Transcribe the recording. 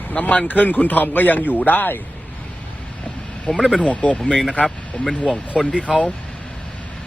น้ำมันขึ้นคุณทอมก็ยังอยู่ได้ ผมไม่ได้เป็นห่วงตัวผมเองนะครับ ผมเป็นห่วงคนที่เขา